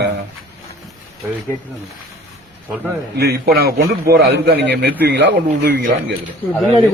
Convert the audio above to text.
இல்ல, இப்போ நாங்க கொண்டுட்டு போறோம், அதுக்கு தான் நீங்க நிறுத்துவீங்களா கொண்டு விடுவீங்களான்னு கேக்குறேன்.